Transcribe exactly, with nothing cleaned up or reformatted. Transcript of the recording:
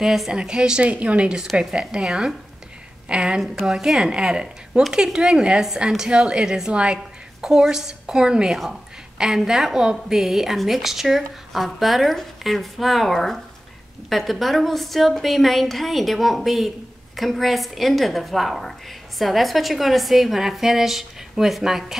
This, and occasionally you'll need to scrape that down and go again at it. We'll keep doing this until it is like coarse cornmeal, and that will be a mixture of butter and flour, but the butter will still be maintained. It won't be compressed into the flour. So that's what you're gonna see when I finish with my